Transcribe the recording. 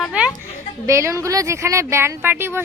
হবে বেলুনগুলো যেখানে band party.